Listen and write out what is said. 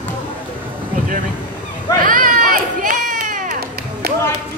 Come on, Jeremy. Nice, yeah!